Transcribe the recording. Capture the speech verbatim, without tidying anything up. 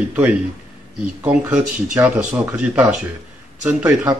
对于以工科起家的所有科技大学，针对它。